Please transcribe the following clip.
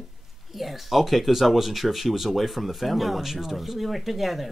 Yes. Okay, because I wasn't sure if she was away from the family when she was doing this. We were together.